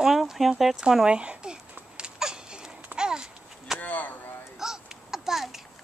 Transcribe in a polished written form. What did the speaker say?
Well, yeah, that's one way. You're all right. A bug.